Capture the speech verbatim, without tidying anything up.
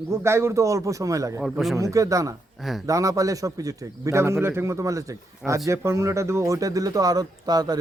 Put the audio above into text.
গাই গরু তো অল্প সময় লাগে, অল্প সময়। মুখে দানা, হ্যাঁ। দানা পালে সবকিছু ঠিক, ভিটামিনগুলো ঠিক মতো পালে ঠিক। আর যে ফর্মুলাটা দেবো ওইটা দিলে তো আরো তাড়াতাড়ি।